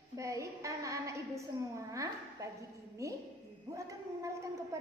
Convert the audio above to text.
Baik, anak-anak ibu semua, pagi ini ibu akan mengenalkan kepada